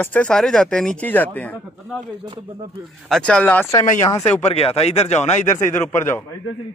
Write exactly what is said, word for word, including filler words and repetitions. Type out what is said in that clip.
रास्ते सारे जाते हैं, नीचे ही जाते हैं। खतरनाक है इधर तो बंदा। अच्छा, लास्ट टाइम मैं यहाँ से ऊपर गया था। इधर जाओ ना, इधर से इधर ऊपर जाओ। इधर से।